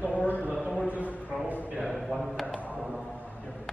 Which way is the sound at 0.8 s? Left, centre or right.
Right.